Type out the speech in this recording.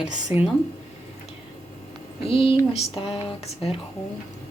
Апельсином. І ось так зверху.